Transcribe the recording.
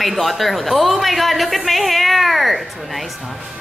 My daughter, hold on. Oh my God, look at my hair! It's so nice, no?